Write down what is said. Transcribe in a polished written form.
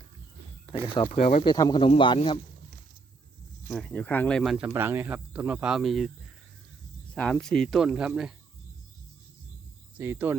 ใส่กระสอบเผื่อไว้ไปทำขนมหวานครับ อยู่ข้างไร่มันสำปะหลังเนี่ยครับต้นมะพร้าวมี3-4ต้นครับเนี่ย4ต้น